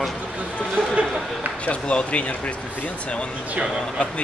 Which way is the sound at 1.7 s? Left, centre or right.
Left.